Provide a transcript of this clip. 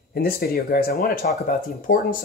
In this video, guys, I want to talk about the importance